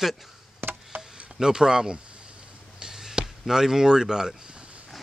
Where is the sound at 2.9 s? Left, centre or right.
Centre; by 4.8 s right.